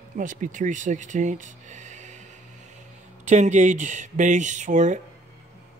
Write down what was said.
Must be 3/16. 10 gauge base for it.